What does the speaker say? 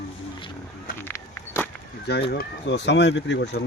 যাই হোক, তো সময় বিক্রি করছেন।